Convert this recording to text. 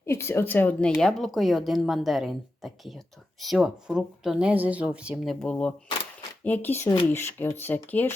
І оце одне яблуко і один мандарин такий ото. Все, фруктонези зовсім не було. Якісь орішки, оце кеш.